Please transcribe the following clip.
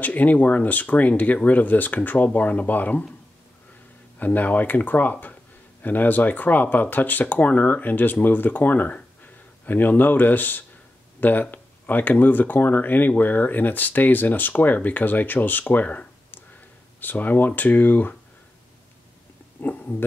Anywhere on the screen to get rid of this control bar on the bottom. And now I can crop. And as I crop, I'll touch the corner and just move the corner. And you'll notice that I can move the corner anywhere and it stays in a square because I chose square. So I want to